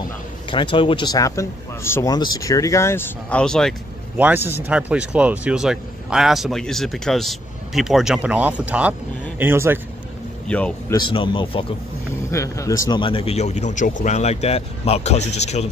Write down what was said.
Can I tell you what just happened? So one of the security guys, I was like, why is this entire place closed? He was like, I asked him, like, is it because people are jumping off the top? And he was like, yo, listen up, motherfucker. Listen up, my nigga. Yo, you don't joke around like that. My cousin just killed himself.